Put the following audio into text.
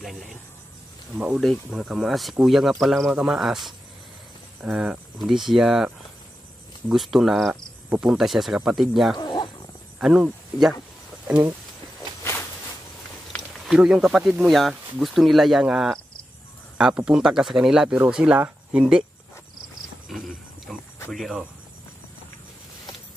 Lain-lain. Mauday mga kamaas, si kuya nga pala mga kamaas, hindi siya gusto na pupunta siya sa kapatid niya. Anong ya? Anong, pero yung kapatid mo ya, gusto nila ya nga pupunta ka sa kanila, pero sila hindi. Pwede oh.